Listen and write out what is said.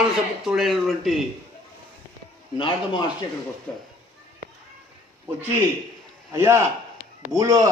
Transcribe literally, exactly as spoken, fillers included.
మానసపుత్రుడైనటువంటి నారద మహర్షి అక్కడికి వస్తాడు. వచ్చి, అయ్యా, భూలో.